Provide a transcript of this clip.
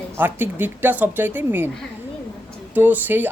আর্থিক দিকটা সবচাইতে মেন। হ্যাঁ, মেন হচ্ছে। তো সেই।